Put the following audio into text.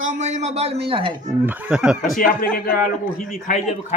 6 મહિનામાં 12 મહિના થાય. પછી આપણે કે આ લોકો સીધી ખાઈ જાય.